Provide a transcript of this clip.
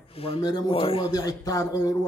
Wa mara mutawaḍiɛ iṭṭar lɛumur,